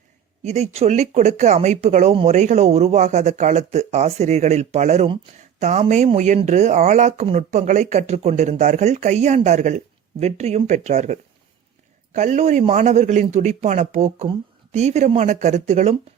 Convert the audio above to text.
இதை சொல்லிக் கொடுக்க அமைப்புகளோ முறைகளோ உருவாகாத காலத்து ஆசிரியர்களில் பலரும் தாமே முயன்று ஆளாக்கும் நுட்பங்களை கற்றுக்கொண்டிருந்தார்கள், கையாண்டார்கள், வெற்றியும் பெற்றார்கள். கல்லூரி மாணவர்களின் துடிப்பான போக்கும் தீவிரமான கருத்துகளும்.